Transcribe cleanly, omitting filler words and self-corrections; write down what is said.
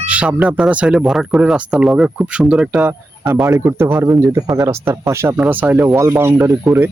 সামনে আপনারা চাইলে ভরাট করে রাস্তার লগে খুব সুন্দর একটা বাড়ি করতে পারবেন, যেহেতু ফাঁকা রাস্তার পাশে। আপনারা চাইলে ওয়াল বাউন্ডারি করে।